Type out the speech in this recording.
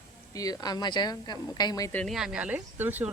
माझ्या काही मैत्रिणी आम्ही आलोय तुळशी.